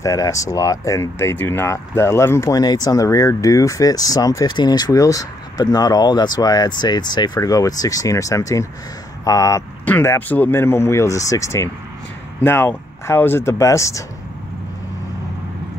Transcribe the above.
That ass a lot, and they do not. The 11.8s on the rear do fit some 15-inch wheels, but not all. That's why I'd say it's safer to go with 16 or 17. The absolute minimum wheels is 16. Now, how is it the best?